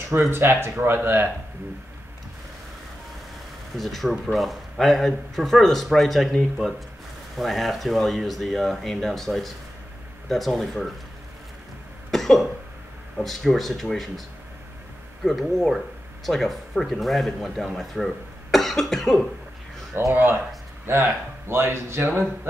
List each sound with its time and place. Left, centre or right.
0.1 s speech: right
3.7 s speech: centre
12.1 s cough: centre
13.2 s speech: centre
15.2 s speech: centre
20.1 s speech: right